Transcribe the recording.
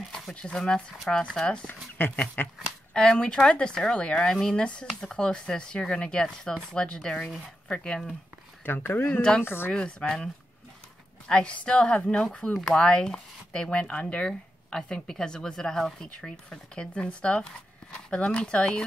Which is a messy process. And we tried this earlier. I mean, this is the closest you're going to get to those legendary freaking Dunkaroos. Dunkaroos, man. I still have no clue why they went under. I think because it was a healthy treat for the kids and stuff. But let me tell you,